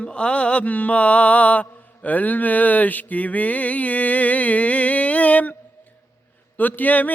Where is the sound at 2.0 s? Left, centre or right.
Left.